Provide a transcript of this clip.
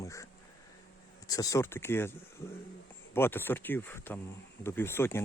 Це сорт, який багато сортів, там до півсотні.